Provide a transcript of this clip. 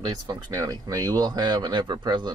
Updates functionality. Now you will have an ever-present